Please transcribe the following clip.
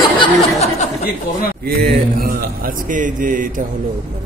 আজকে যে এটা হলো।